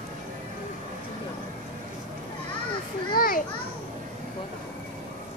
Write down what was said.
すごい。